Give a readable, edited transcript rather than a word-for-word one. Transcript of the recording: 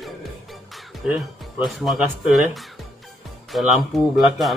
Okey, plasma caster eh. Dan lampu belakang.